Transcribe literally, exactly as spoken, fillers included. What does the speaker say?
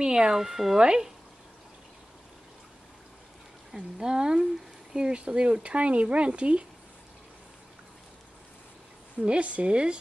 Meowfoy. And then here's the little tiny runty. And this is